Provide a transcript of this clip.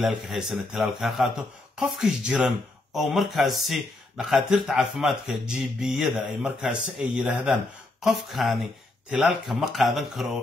Talaalka haysana talaalka ha qaato. Qofkii jiran oo markaasi dhakhaatiirta caafimaadka GP-yada ay markaasi ay yidhaahdaan qofkaani tilaalka ma qaadan karo.